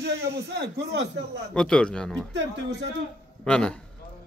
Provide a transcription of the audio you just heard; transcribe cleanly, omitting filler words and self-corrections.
Joyga bo'lsa, ko'ryapsiz. O'tir jonivor. Bitta bitta ko'rsating. Mana.